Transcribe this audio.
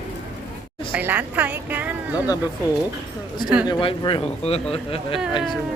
ไปร้านไทยกัน Not done before. Still there waiting for it. Asian.